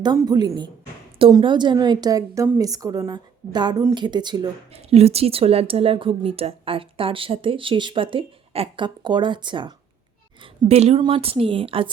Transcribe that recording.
একদম ভুলিনি। তোমরাও যেন এটা একদম মিস করো না, দারুণ খেতে ছিল লুচি, ছোলার ডাল আর ঘুগনিটা, আর তার সাথে শেষ পাতে এক কাপ কড়া চা। বেলুড় মঠ নিয়ে আজ।